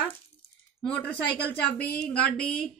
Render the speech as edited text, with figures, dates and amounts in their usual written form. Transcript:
Motorcycle चाबी, गाड़ी।